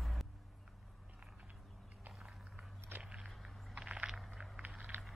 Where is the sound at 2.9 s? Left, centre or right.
Right.